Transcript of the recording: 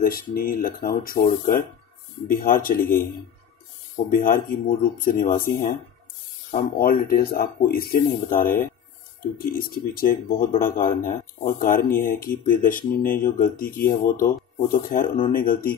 प्रियदर्शिनी लखनऊ छोड़कर बिहार चली गई हैं। वो बिहार की मूल रूप से निवासी हैं। हम ऑल डिटेल्स आपको इसलिए नहीं बता रहे क्योंकि इसके पीछे एक बहुत बड़ा कारण है, और कारण यह है कि प्रियदर्शिनी ने जो गलती की है वो तो खैर उन्होंने गलती।